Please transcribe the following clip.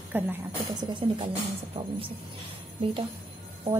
करना है आपको, कैसे कैसे निकलना है इन सब प्रॉब्लम से। बेटा। ऑल।